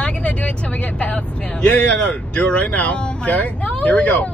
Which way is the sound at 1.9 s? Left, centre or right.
Left.